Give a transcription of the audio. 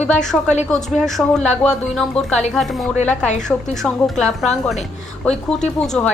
রবিবার সকালে কোচবিহার শহর লাগোয়া 2 নম্বর কালীঘাট মোড় এলাকায় শক্তি সংঘ ক্লাব প্রাঙ্গণে ওই খুঁটি পুজো হয়।